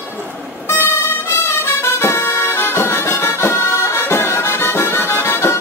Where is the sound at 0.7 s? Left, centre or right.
Left.